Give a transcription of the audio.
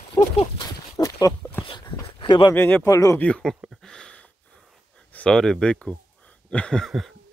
Chyba mnie nie polubił. Sorry, byku.